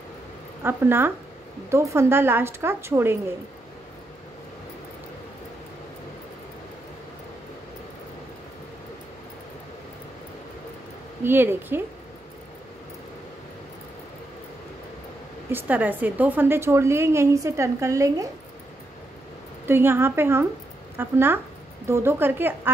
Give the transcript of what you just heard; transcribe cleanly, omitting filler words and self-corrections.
अपना 2 फंदा लास्ट का छोड़ेंगे। ये देखिए इस तरह से 2 फंदे छोड़ लिए, यहीं से टर्न कर लेंगे। तो यहाँ पे हम अपना 2-2 करके।